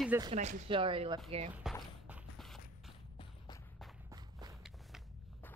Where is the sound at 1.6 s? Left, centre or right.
Centre.